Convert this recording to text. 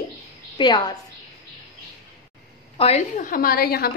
प्याज। ऑयल हमारा यहाँ पे।